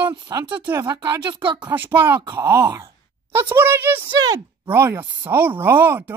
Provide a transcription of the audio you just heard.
Insensitive. That guy just got crushed by a car. That's what I just said. Bro, you're so rude, dude.